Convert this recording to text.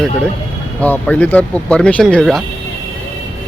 इकडे. हा, पहिली तर परमिशन घेऊया.